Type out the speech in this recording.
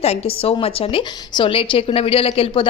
Thank you so much అండి. So late చేయకుండా వీడియోలోకి వెళ్ళిపోదాం.